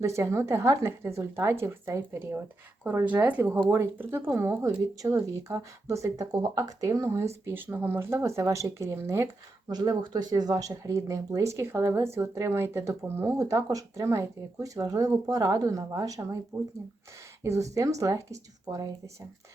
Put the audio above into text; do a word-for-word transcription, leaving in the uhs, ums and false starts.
Досягнути гарних результатів в цей період. Король жезлів говорить про допомогу від чоловіка, досить такого активного і успішного. Можливо, це ваш керівник, можливо, хтось із ваших рідних, близьких, але ви отримаєте допомогу, також отримаєте якусь важливу пораду на ваше майбутнє. І з усім з легкістю впораєтеся.